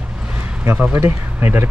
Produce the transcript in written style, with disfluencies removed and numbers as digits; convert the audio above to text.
Nggak apa-apa deh, dari.